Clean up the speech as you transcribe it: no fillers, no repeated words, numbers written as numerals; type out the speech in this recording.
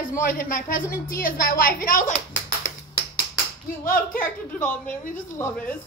More than my presidency is my wife. And I was like, we love character development. We just love it. It's